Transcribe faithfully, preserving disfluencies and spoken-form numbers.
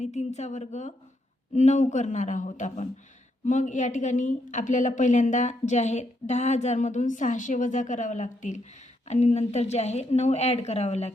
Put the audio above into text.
तीनचा वर्ग नऊ करणार आहोत आपण. मग या ठिकाणी आपल्याला पहिल्यांदा जे आहे दहा हजारमधून सहाशे वजा करावं लागतील आणि नंतर जे आहे नऊ ॲड करावं लागतील.